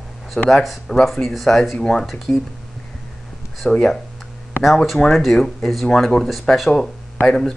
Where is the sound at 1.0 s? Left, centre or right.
Centre.